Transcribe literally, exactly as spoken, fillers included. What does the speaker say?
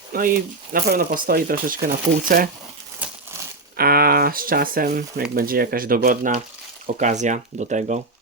No i na pewno postoi troszeczkę na półce, a z czasem, jak będzie jakaś dogodna okazja do tego,